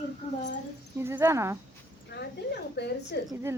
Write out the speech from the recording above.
இதுதானா? அது நாங்கள் பெருசு. இது.